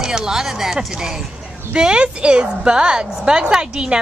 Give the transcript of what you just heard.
See a lot of that today. This is Bugs. Bugs ID